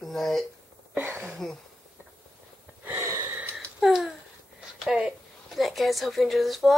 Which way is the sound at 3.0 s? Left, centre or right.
Right.